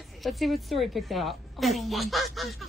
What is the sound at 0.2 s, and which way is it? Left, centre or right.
A child's voice, centre.